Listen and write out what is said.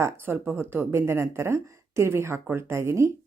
ಸ್ವಲ್ಪ ಹೊತ್ತು ಬೆಂದ ನಂತರ ತಿರುವಿ ಹಾಕ್ಕೊಳ್ತಾ ಇದ್ದೀನಿ.